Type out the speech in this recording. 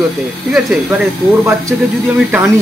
ঠিক আছে? এবারে তোর বাচ্চাকে যদি আমি টানি।